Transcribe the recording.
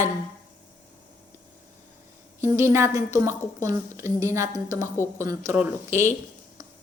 Hindi natin to makukontrol, okay?